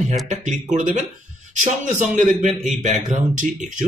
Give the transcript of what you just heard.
হেয়ারটা click করে দেবেন, সঙ্গে সঙ্গে দেখবেন এই ব্যাকগ্রাউন্ডটি একটু